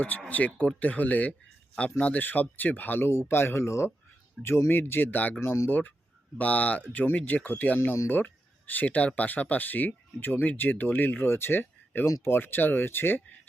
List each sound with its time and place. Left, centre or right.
0.3 s speech: left
3.1 s speech: left
6.4 s speech: left